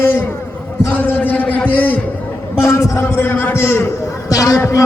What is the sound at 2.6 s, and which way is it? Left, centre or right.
A man's voice, left.